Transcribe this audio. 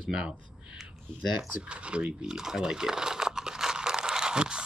Mouth. That's creepy. I like it. Let's